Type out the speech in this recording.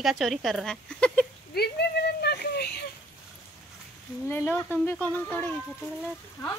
का चोरी कर रहा है। ले लो तुम भी कोमल तोड़ेगी, तोड़ लो।